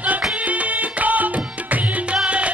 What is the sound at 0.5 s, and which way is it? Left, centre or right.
Music, right.